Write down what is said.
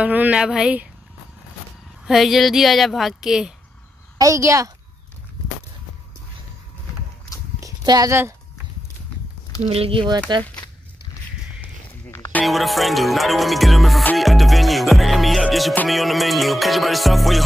ना भाई, भाई जल्दी आजा भाग के। आई गया पैदल, मिल गई बोतल। What a friend do. Now they want me get them in for free at the venue. Let her hit me up, yeah, she put me on the menu. Catch you by yourself where you.